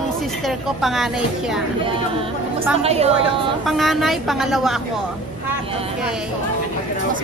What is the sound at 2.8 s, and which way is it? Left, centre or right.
Speech, centre.